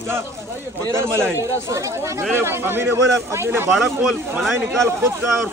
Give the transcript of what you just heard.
मक्खन मलाई। मेरे अम्मी ने बोला अपने लिए बाड़ा खोल, मलाई निकाल खुद का और।